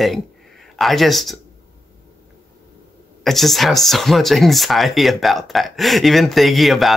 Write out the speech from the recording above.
I just have so much anxiety about that. Even thinking about